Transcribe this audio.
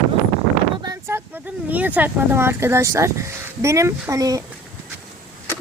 Ama ben takmadım. Niye takmadım arkadaşlar? Benim hani